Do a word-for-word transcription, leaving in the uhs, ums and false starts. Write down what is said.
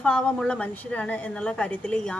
ഭാവമുള്ള മനുഷ്യരാണ് എന്നുള്ള കാര്യത്തിൽ.